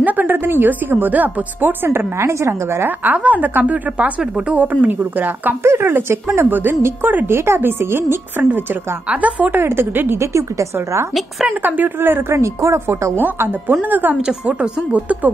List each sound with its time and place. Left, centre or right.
0.0 s a woman's voice: right
3.0 s a woman's voice: right
5.6 s speech: right
5.9 s a woman's voice: right
9.1 s a woman's voice: right
9.6 s speech: right
10.2 s a woman's voice: right
11.4 s a woman's voice: right
13.2 s a woman's voice: right
14.2 s a woman's voice: centre